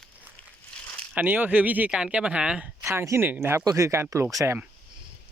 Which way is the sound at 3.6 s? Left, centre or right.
Right.